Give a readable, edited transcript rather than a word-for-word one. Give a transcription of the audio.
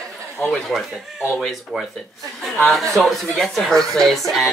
Always worth it. Always worth it. So we get to her place, and.